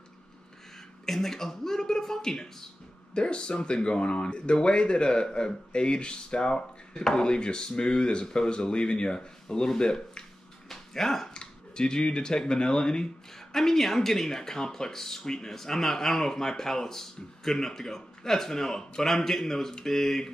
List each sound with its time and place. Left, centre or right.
1.0 s speech: centre
3.2 s speech: left
10.7 s a sound: centre
11.3 s speech: left
13.6 s speech: centre